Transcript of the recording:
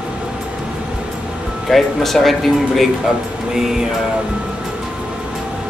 Kahit masakit yung breakup, may